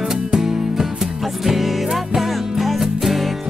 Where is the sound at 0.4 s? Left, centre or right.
Centre.